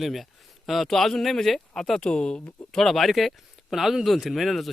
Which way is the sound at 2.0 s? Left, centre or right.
Centre.